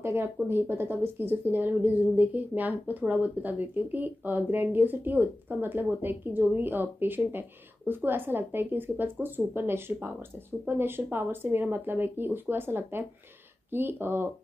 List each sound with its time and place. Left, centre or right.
0.0 s a woman's voice: right